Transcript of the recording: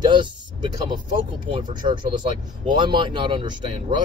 Does become a focal point for Churchill that's like, well, I might not understand Russia.